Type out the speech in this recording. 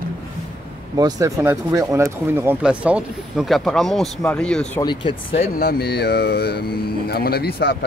Bon Steph, on a trouvé une remplaçante. Donc apparemment on se marie sur les quais de Seine là, mais à mon avis ça va pas.